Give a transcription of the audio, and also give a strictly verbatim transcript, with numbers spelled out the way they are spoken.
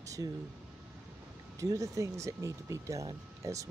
to do the things that need to be done as